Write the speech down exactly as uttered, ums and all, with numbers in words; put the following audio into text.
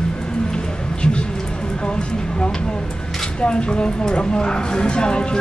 嗯，就是很高兴，然后第二局落后，然后赢下来。觉。